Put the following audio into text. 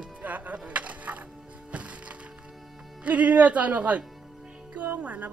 Le didimetsano gae. Ke o ngwana.